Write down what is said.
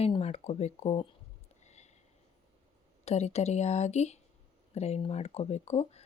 ಮಾಡ್ಕೋಬೇಕು. ತರಿ ತರಿಯಾಗಿ ಗ್ರೈಂಡ್ ಮಾಡ್ಕೋಬೇಕು.